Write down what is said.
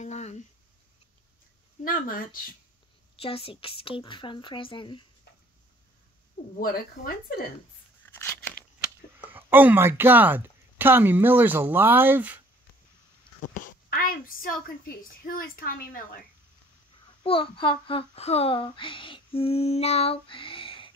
On? Not much. Just escaped from prison. What a coincidence. Oh my God! Tommy Miller's alive? I am so confused. Who is Tommy Miller? Whoa ho ho ho. Now.